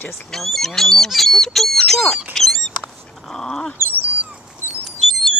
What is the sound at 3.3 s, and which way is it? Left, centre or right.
Dog, centre.